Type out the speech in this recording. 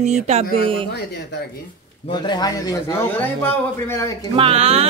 Bonita, ve. ¿Cuántos años tiene estar aquí? No, 3 años, dije el Yo el año pasado fue la primera vez que Más.